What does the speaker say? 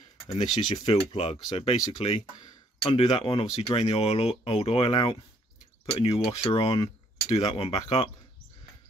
And this is your fill plug. So basically, undo that one, obviously drain the old oil out, put a new washer on, do that one back up.